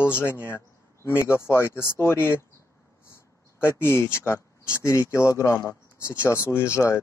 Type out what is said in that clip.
Продолжение мегафайт истории. Копеечка 4 килограмма сейчас уезжает.